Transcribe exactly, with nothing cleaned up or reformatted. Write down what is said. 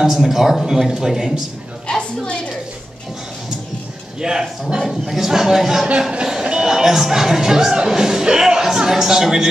In the car, we like to play games. Escalators. Yes. All right, I guess we'll play Escalators. Yeah. This next song. Should we do